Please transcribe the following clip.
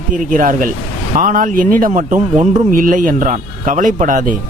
வைத்திருக்கிறார்கள். ஆனால் என்னிடம் மட்டும் ஒன்றும் இல்லை என்றான். கவலைப்படாதே.